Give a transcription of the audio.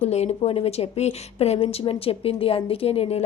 లేనిపోనివి చెప్పి ప్రేమించమని చెప్పింది. అందుకే నేను.